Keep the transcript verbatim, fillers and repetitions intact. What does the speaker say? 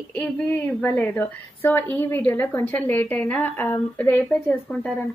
ఇవి ఇవ్వలేదు. సో ఈ వీడియోలో కొంచెం లేట్ అయినా రేపే చేసుకుంటారని.